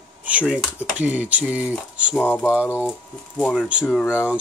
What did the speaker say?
Shrink a PET small bottle, one or two around.